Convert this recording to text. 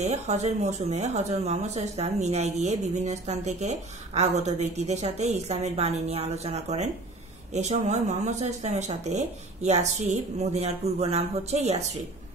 হজের মৌসুমে হযরত মুহাম্মদ সাল্লাল্লাহু আলাইহি ওয়াসাল্লাম মিনায় গিয়ে বিভিন্ন স্থান থেকে আগত ব্যক্তিদের সাথে ইসলামের বাণী নিয়ে আলোচনা করেন। এ সময় মুহাম্মদ সাল্লাল্লাহু আলাইহি ওয়াসাল্লামের সাথে ইয়াসরিব, মদিনার পূর্ব নাম হচ্ছে ইয়াসরিব।